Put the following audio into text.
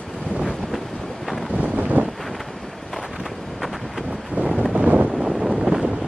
(no speech)